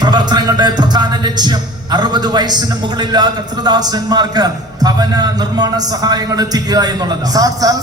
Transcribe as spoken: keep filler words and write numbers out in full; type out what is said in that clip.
പ്രവർത്തനങ്ങളുടെ പ്രധാന ലക്ഷ്യം അറുപത് വയസ്സിന് മുകളിലുള്ള കർത്തൃദാസന്മാർക്ക് ഭവന നിർമ്മാണ സഹായങ്ങൾ എത്തിക്കുക എന്നുള്ളതാണ്. साठ साल।